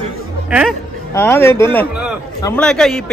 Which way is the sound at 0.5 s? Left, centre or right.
Centre.